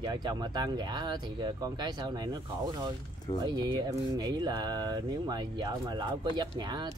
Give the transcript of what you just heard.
Vợ chồng mà tan rã thì con cái sau này nó khổ thôi. Bởi vì em nghĩ là nếu mà vợ mà lỡ có vấp ngã.